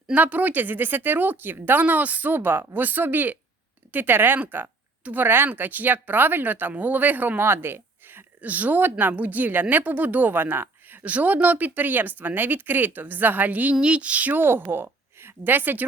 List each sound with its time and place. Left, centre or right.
0.1 s a woman's voice: right